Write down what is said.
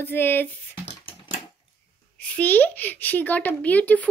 Roses. See, she got a beautiful.